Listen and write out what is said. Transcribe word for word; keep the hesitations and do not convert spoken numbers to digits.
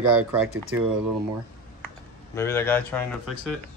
Guy cracked it too a little more. Maybe that guy trying to fix it?